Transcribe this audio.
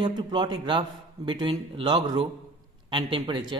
We have to plot a graph between log rho and temperature.